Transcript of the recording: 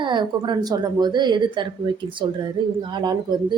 குமரன் சொல்லும் போது எதிர்த்தரப்பு வக்கீல் சொல்கிறாரு, இவங்க ஆள் ஆளுக்கு வந்து.